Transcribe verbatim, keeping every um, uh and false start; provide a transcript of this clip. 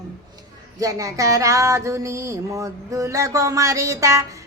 జనకరాజుని ముద్దుల కొమరిత.